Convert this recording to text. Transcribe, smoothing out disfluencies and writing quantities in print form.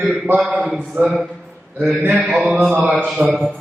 Baktığımızda ne alınan araçlar,